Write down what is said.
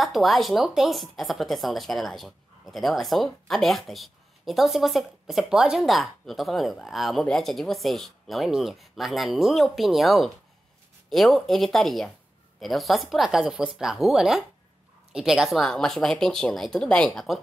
Atuais não tem essa proteção das carenagens, entendeu? Elas são abertas. Então, se você pode andar, não tô falando, a mobilete é de vocês, não é minha. Mas na minha opinião, eu evitaria, entendeu? Só se por acaso eu fosse pra rua, né? E pegasse uma chuva repentina. Aí tudo bem, acontece.